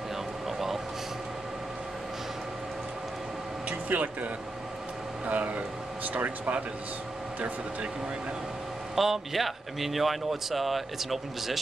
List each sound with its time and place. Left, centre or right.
3.9 s speech: right
8.9 s speech: centre